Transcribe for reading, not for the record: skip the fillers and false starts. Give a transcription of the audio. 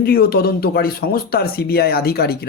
কেন্দ্রীয় তদন্তকারী সংস্থার সিবিআই আধিকারিকরা।